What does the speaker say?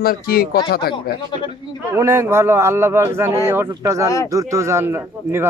আপনার কি কথা থাকবে? অনেক ভালো, আল্লাহ পাক জানি এই অসুখটা যান দ্রুত যান নিবারণ।